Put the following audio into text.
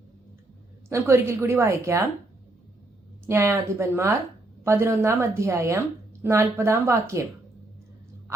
നമുക്കൊരിക്കൽ കൂടി വായിക്കാം. ന്യായാധിപന്മാർ 11-ാം അധ്യായം 40-ാം വാക്യം.